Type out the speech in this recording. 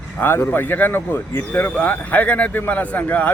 आज पाहिजे का नको इतर आहे का नाही, तुम्ही मला सांगा.